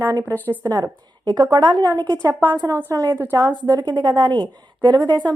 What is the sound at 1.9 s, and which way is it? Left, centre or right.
Speech, right.